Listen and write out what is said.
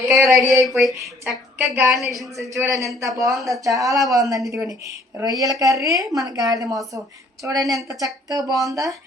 చక్కగా రెడీ అయిపోయి చక్కగా గార్నిషన్స్ చూడండి ఎంత బాగుందో, చాలా బాగుందండి. ఇదిగోండి రొయ్యల కర్రీ, మన గాడిద మాంసం చూడండి ఎంత చక్కగా బాగుందో.